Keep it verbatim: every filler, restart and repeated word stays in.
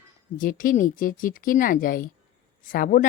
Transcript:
જેથી નીચે ચીટકી ના જાય. સાબુદાણા.